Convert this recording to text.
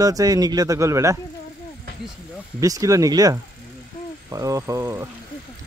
चाहिँ निक्ल्यो त गोलभेडा? 20 किलो निक्ल्यो। ओहो।